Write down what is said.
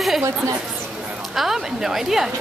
What's next? No idea.